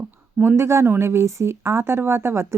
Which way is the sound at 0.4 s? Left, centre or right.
Right.